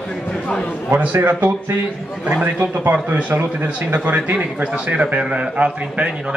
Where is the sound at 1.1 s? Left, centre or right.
Right.